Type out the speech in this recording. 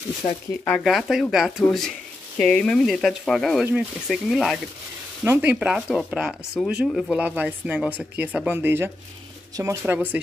Isso aqui, a gata e o gato hoje. Que é eu e minha menina tá de folga hoje, minha filha. Sei que milagre. Não tem prato, ó, pra sujo. Eu vou lavar esse negócio aqui, essa bandeja. Deixa eu mostrar vocês.